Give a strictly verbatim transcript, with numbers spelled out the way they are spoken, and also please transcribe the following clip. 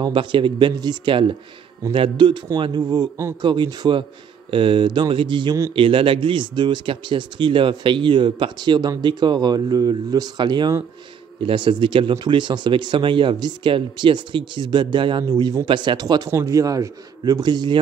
Embarqué avec Ben Viscaal. On est à deux de front à nouveau, encore une fois, euh, dans le raidillon. Et là, la glisse de Oscar Piastri, il a failli euh, partir dans le décor, euh, l'Australien. Et là, ça se décale dans tous les sens avec Samaya, Viscaal, Piastri qui se battent derrière nous. Ils vont passer à trois de front le virage. Le Brésilien.